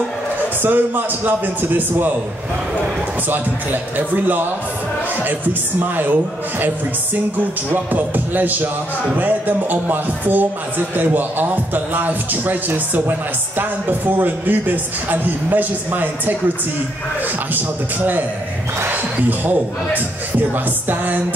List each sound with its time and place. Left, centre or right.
0.6 s a man's voice: right
3.3 s a man's voice: right
7.7 s a man's voice: right
17.6 s a man's voice: right